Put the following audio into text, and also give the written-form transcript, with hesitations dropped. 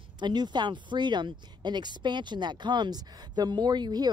A newfound freedom and expansion that comes the more you heal.